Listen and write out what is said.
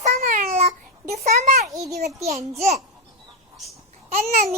ദിവസമാണല്ലോ December 25 എന്ന.